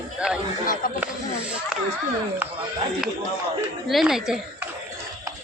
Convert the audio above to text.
ಇಲ್ಲೇನೈತೆ?